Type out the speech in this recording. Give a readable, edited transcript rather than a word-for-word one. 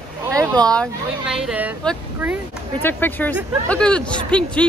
Hey vlog. We made it. Look, green. We took pictures. Look, there's a pink Jeep.